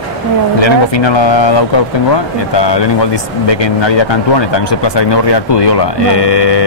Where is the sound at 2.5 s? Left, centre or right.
Left.